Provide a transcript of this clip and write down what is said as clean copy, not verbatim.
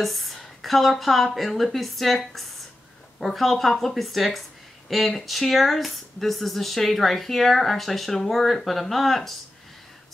This ColourPop and Lippie Stix, or ColourPop Lippie Stix in Cheers. This is the shade right here. Actually, I should have wore it, but I'm not.